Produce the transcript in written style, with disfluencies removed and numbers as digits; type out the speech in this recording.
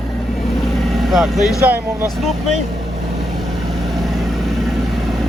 Так, заїжджаємо в наступний.